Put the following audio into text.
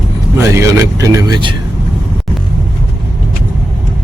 আজকে অনেকটা নেমেছে।